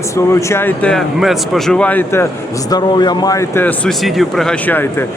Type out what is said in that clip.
Вивчайте, мед споживайте, здоров'я майте, сусідів пригощайте.